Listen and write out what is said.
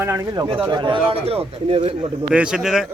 ഇനി തള്ളിപ്പോകാനാണെങ്കിലും ഓക്കെ. ഇനി അത് ഇങ്ങോട്ട് പേഷ്യന്റിനെ.